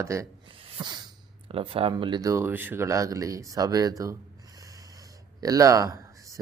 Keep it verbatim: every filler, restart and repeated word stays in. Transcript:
ಎಲ್ಲ ಫ್ಯಾಮಿಲಿದು ವಿಷಯಗಳಾಗಲಿ, ಸಭೆಯದು ಎಲ್ಲ.